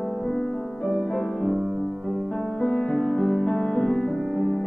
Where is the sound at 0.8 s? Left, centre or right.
Centre.